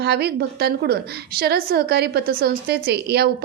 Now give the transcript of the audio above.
भाविक भक्तांकडून शरद सहकारी पतसंस्थेचे या.